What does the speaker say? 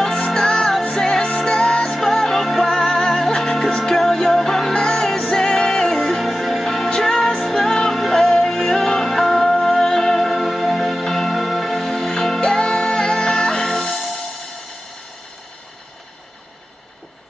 Stops and stares for a while. 'Cause girl, you're amazing, just the way you are. Yeah.